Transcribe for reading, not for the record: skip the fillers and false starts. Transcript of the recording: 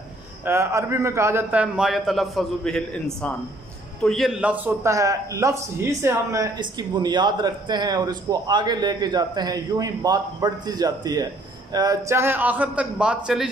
अरबी में कहा जाता है मा यतलफ़्फ़ज़ु बिहिल इंसान। तो ये लफ्ज़ होता है, लफ्ज़ ही से हम इसकी बुनियाद रखते हैं और इसको आगे लेके जाते हैं, यूं ही बात बढ़ती जाती है, चाहे आखिर तक बात चली।